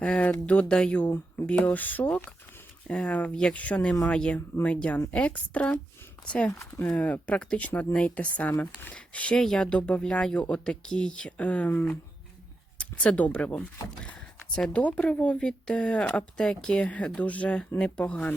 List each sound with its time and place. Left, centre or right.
0.0 s speech: centre
6.5 s speech: left
6.8 s speech: centre